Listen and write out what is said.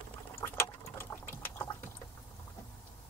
(no speech)